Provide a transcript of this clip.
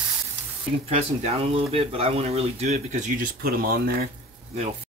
You can press them down a little bit, but I want to really do it because you just put them on there and it'll